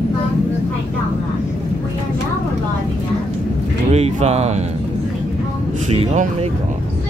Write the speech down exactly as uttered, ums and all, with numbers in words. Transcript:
快到了。We are now arriving at 瑞芳，瑞芳呢个。